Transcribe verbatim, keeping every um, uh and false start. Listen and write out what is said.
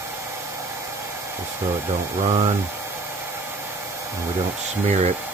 Just so it don't run and we don't smear it.